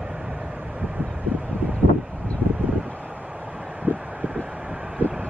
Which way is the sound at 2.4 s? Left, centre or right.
Right.